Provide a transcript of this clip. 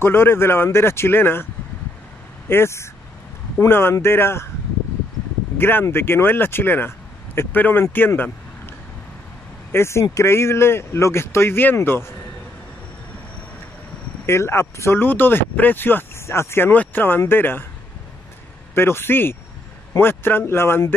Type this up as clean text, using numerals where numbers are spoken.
Colores de la bandera chilena es una bandera grande que no es la chilena. Espero me entiendan. Es increíble lo que estoy viendo. El absoluto desprecio hacia nuestra bandera. Pero sí muestran la bandera.